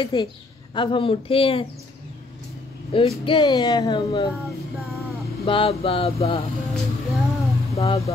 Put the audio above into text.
थे, अब हम उठे हैं, उठ गए हैं हम अब। बा बा बा बा।